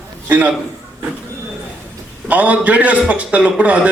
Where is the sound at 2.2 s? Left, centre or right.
Right.